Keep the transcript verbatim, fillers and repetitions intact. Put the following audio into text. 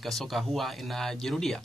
Soka huwa inajirudia.